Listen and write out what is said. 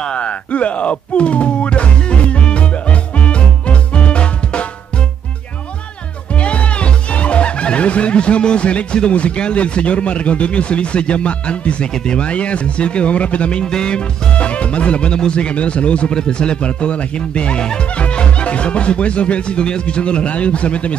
La pura vida. Amigos, escuchamos el éxito musical del señor Marco Antonio Solís, se llama Antes de que te vayas. Así que vamos rápidamente con más de la buena música. Enviando saludos súper especiales para toda la gente que está, por supuesto, fiel sintonía escuchando la radio, especialmente a mis